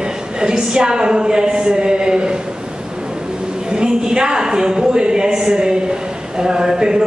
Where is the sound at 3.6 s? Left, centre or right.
Centre.